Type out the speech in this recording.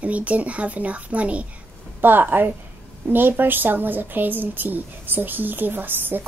And we didn't have enough money. But our neighbour's son was a presentee, so he gave us the